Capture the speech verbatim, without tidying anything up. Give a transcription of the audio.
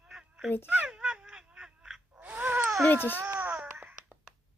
Дивіться. Дивіться.